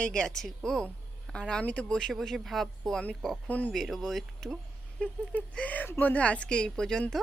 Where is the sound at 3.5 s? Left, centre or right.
Centre.